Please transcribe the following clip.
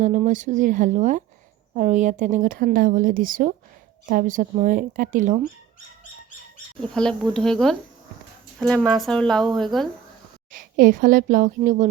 বনালোঁ মই চুজিৰ হালোৱা আৰু ইয়াত তেনেকৈ ঠাণ্ডা হ'বলৈ দিছোঁ। তাৰপিছত মই কাটি ল'ম। ইফালে বুট হৈ গ'ল, ইফালে মাছ আৰু লাও হৈ গ'ল। এইফালে পোলাওখিনি।